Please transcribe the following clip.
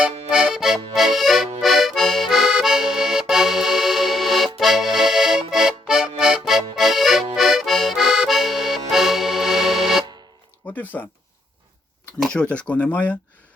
От і все. Нічого тяжкого немає.